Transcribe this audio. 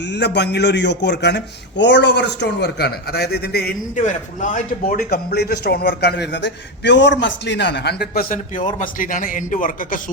നല്ല ഭംഗിയുള്ള ഒരു യോക്ക് വർക്കാണ്. All over stone വർക്കാണ്. അതായത് ഇതിന്റെ എൻഡ് വരെ ഫുള്ളായിട്ട് body complete stone വർക്കാണ് വരുന്നത്. പ്യൂർ മസ്ലിൻ ആണ്, 100% പ്യൂർ മസ്ലിൻ ആണ്. എൻഡ് വർക്കൊക്കെ.